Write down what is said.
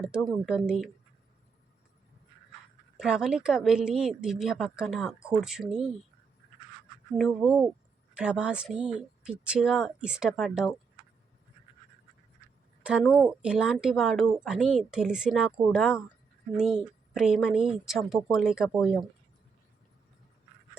ఉంటుంది. ప్రవళిక వెళ్ళి దివ్య పక్కన కూర్చుని, నువ్వు ప్రభాస్ని పిచ్చిగా ఇష్టపడ్డావు. తను ఎలాంటివాడు అని తెలిసినా కూడా నీ ప్రేమని చంపుకోలేకపోయావు.